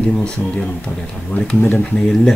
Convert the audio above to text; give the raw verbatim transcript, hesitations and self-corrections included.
Dimensions ديالهم بطبيعة الحال، ولكن مادام حنايا.